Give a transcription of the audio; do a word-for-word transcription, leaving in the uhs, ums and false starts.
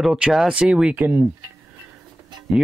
Little chassis we can